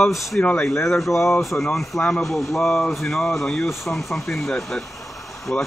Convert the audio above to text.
You know, like leather gloves or non-flammable gloves, you know, don't use something that will